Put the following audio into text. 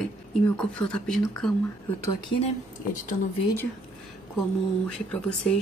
E meu corpo só tá pedindo cama. Eu tô aqui, né, editando o vídeo, como mostrei pra vocês.